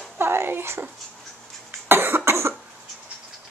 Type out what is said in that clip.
Bye.